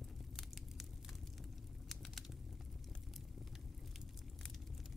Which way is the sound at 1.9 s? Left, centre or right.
Centre.